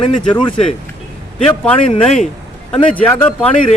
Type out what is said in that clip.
પાણીની જરૂર છે તે પાણી નહીં અને જ્યાં આગળ પાણી.